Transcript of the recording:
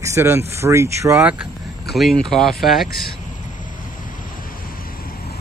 Accident-free truck, clean Carfax.